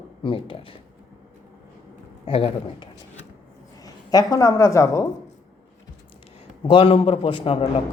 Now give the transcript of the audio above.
Metre, 11 metre. এখন আমরা যাব গ নম্বর প্রশ্ন আমরা লক্ষ্য।